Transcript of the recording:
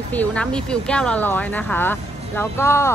Refill น้ำ refill แก้วละ100นะคะ แล้วก็